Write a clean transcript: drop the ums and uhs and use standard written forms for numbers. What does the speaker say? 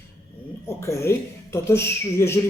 Okej, to też jeżeli